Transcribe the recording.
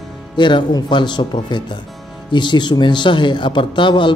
era un falso profeta. Y si su mensaje apartaba al